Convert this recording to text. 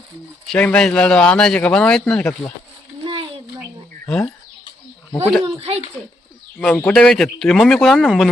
शेंगदाण्याचे लाडू आणायचे का बनवायचे नाही का तुला? नाही येत बनवाय. हा, मग कुठे? बनवून खायचे. मग कुठे भेटत? तुझी मम्मी कुठं आण ना मग बनवून.